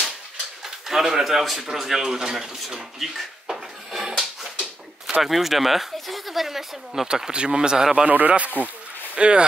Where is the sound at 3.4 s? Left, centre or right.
Centre.